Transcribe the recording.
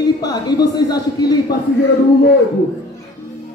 Limpar? Quem vocês acham que limpa a sujeira do lobo?